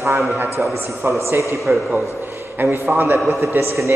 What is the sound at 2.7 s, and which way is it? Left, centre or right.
A man's voice, right.